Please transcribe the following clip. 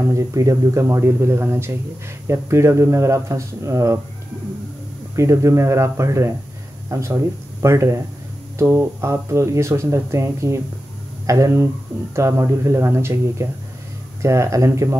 मुझे PW का module भी लगाना चाहिए, या PW में अगर आप पढ़ रहे हैं, I am sorry पढ़ रहे हैं, तो आप ये सोचने लगते हैं कि एलन का मॉड्यूल भी लगाना चाहिए क्या, क्या एलन के।